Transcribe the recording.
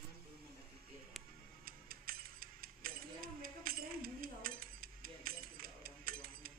Cuman belum ada pikiran. Ya, Iya, mereka pikirannya bully tau. Lihat-lihat juga orang tuanya.